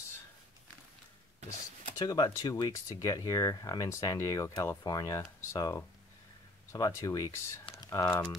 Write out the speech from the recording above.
This took about 2 weeks to get here. I'm in San Diego, California, so it's about 2 weeks.